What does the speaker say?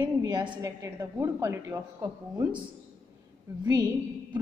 When we are selected the good quality of cocoons, we